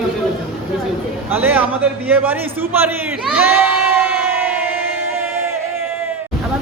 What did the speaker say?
তাহলে আমাদের বিয়ে বাড়ি সুপার হিট। আমার।